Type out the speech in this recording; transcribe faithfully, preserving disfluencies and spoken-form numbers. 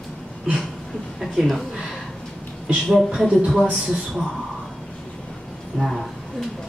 Ok, non. Je veux être près de toi ce soir. Non.